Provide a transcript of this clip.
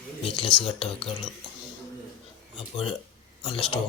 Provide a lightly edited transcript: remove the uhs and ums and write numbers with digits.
Weightless കട്ട വെക്കാനുള്ളത്. അപ്പോൾ നല്ല സ്ട്രോങ്.